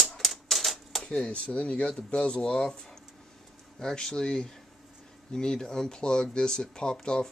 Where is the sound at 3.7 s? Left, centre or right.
Centre.